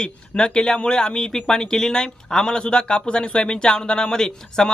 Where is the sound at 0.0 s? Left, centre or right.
Left.